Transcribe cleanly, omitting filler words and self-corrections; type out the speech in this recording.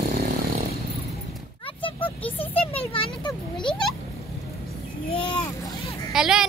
आज सबको किसी से मिलवाना तो भूल ही गए। हेलो।